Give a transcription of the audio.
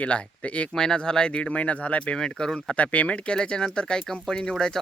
केला आहे. तर एक महिना झाला आहे, 1.5 महिना झाला आहे पेमेंट करून. आता पेमेंट केल्याच्या नंतर काही कंपनी निवडायचा.